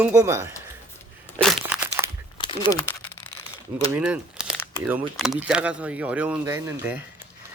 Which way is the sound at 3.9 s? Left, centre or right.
Centre.